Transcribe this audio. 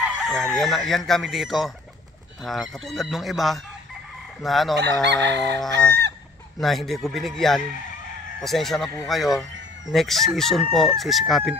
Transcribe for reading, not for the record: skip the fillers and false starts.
Yan kami dito. Katulad nung iba na ano na hindi ko binigyan. Pasensya na po kayo. Next season po, sisikapin.